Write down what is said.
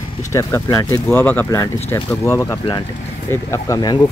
इस टाइप का प्लांट है, गुआवा का प्लांट, इस टाइप का गुआवा का प्लांट है, एक आपका मैंगो।